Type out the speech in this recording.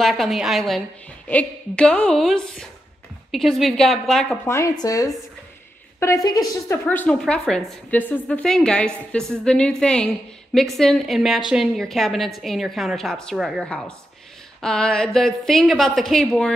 Black on the island. It goes because we've got black appliances, but I think it's just a personal preference. This is the thing, guys. This is the new thing. Mixing and matching your cabinets and your countertops throughout your house. The thing about the Caborn